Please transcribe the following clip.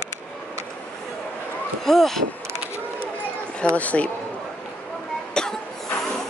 Fell asleep.